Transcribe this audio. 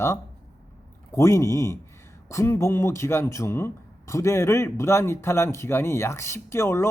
고인이 군 복무 기간 중 부대를 무단 이탈한 기간이 약 10개월로